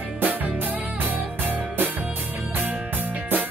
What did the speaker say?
(no speech)